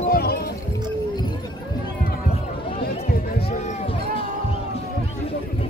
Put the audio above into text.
Jetzt geht der schon wieder.